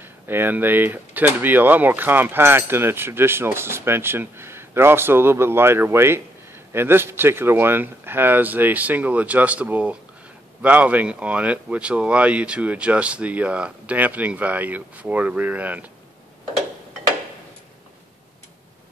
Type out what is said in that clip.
And they tend to be a lot more compact than a traditional suspension. They're also a little bit lighter weight, and this particular one has a single adjustable valving on it, which will allow you to adjust the dampening value for the rear end.